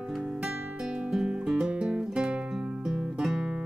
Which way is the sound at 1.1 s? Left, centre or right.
Centre.